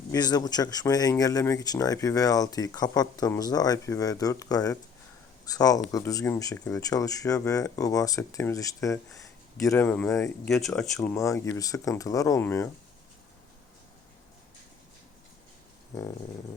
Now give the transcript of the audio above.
Biz de bu çakışmayı engellemek için IPv6'yı kapattığımızda IPv4 gayet sağlıklı, düzgün bir şekilde çalışıyor ve bu bahsettiğimiz işte girememe, geç açılma gibi sıkıntılar olmuyor.